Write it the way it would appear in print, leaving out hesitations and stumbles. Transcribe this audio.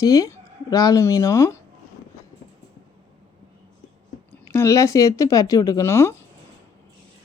இறாலும் மீனும் நல்லா சேர்த்து பரட்டி விட்டுக்கணும்.